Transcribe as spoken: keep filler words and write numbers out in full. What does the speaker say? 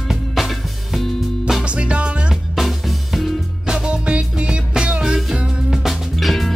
Promise me, darling, never make me feel like that.